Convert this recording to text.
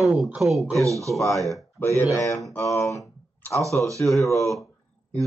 Cold, cold, cold, This was fire. But yeah, man. Also, Shield Hero, he